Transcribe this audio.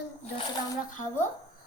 দোসাটা আমরা খাবো।